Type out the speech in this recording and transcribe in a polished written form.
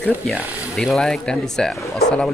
Subscribe-nya, di like dan di share. Wassalamualaikum.